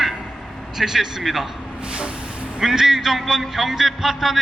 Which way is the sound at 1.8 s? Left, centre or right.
Right.